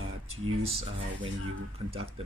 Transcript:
to use when you conduct the